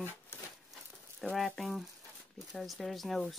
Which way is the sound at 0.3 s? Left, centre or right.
Left.